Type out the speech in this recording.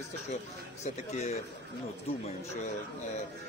Те, що все-таки, ну, думаємо, що.